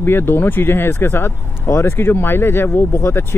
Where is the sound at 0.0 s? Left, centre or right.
Left.